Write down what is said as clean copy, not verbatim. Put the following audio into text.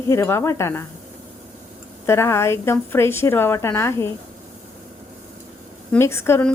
हिरवा वाटाणा. तर हा एकदम फ्रेश हिरवा वाटाणा आहे. मिक्स करून.